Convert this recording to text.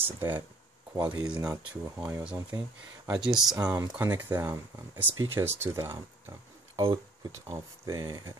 The quality is not too high or something. I just connect the speakers to the output of the